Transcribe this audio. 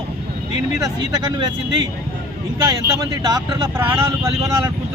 దీని మీద సీతకన్ను వేసింది. ఇంకా ఎంతమంది డాక్టర్ల ప్రాణాలు బలిగొనాలనుకుంటున్నారు?